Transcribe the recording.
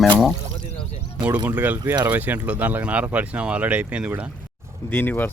మేము. 3 గుంటలు కలిపి 60 సెంట్లు. దాంట్లో నార పరిచినాం, ఆల్రెడీ అయిపోయింది కూడా. దీనికి.